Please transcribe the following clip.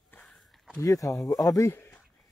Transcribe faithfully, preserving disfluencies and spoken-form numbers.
ये था। अभी।